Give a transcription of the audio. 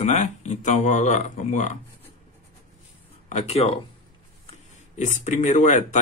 Né? Então, vamos lá. Aqui, ó. Esse primeiro E tá